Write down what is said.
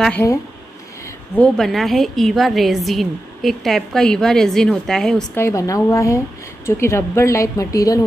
है वो बना है ईवा रेजिन, एक टाइप का ईवा रेजिन होता है, उसका ये बना हुआ है, जो कि rubber like material.